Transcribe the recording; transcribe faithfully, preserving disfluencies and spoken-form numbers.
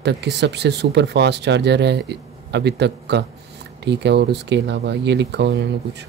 तक की सबसे super fast charger है अभी तक का, ठीक है। और उसके अलावा ये लिखा हुआ उन्होंने कुछ।